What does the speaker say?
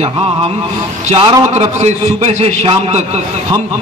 जहां हम चारों तरफ से सुबह से शाम तक हम।